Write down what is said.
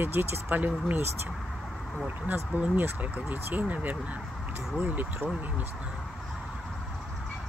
Дети спали вместе. Вот. У нас было несколько детей, наверное, двое или трое, я не знаю.